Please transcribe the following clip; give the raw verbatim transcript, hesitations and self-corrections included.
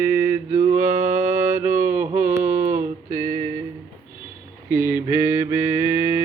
দুয়ার হতে কি ভেবে।